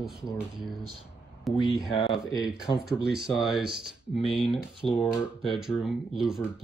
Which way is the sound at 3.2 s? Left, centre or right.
Centre.